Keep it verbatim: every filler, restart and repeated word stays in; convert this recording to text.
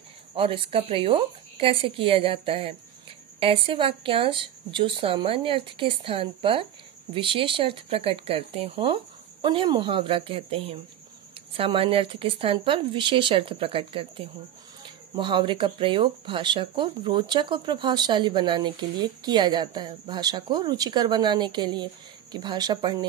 और इसका प्रयोग कैसे किया जाता है। ऐसे वाक्यांश जो सामान्य अर्थ के स्थान पर विशेष अर्थ प्रकट करते हों उन्हें मुहावरा कहते हैं। सामान्य अर्थ के स्थान पर विशेष अर्थ प्रकट करते हों। मुहावरे का प्रयोग भाषा को रोचक और प्रभावशाली बनाने के लिए किया जाता है। भाषा को रुचिकर बनाने के लिए कि भाषा पढ़ने।